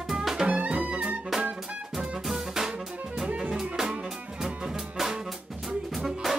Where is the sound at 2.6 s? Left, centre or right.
Centre.